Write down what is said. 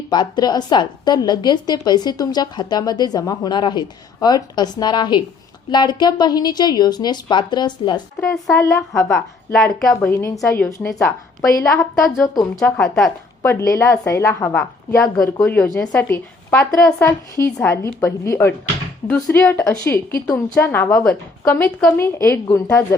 पात्र असाल तर लगेच ते पैसे तुमच्या खात्यामध्ये जमा होणार आहेत. अट असणार आहे, लाडक्या बहिणीच्या योजनेस पात्र असल्यास पात्र असायला हवा. लाडक्या बहिणींचा योजनेचा पहिला हप्ता जो तुमच्या खात्यात पडलेला असायला हवा. या घरकुल योजनेसाठी पात्र असाल, ही झाली पहिली अट. दुसरी अट अशी की तुमच्या नावावर कमीत कमी 1 गुंठा जमीन.